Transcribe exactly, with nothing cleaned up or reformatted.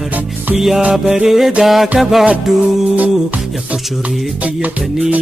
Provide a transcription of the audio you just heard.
Guyyaa bareedaa qabaadhu yaa kushurii tiyyatanii.